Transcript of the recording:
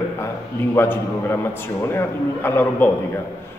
A linguaggi di programmazione, alla robotica.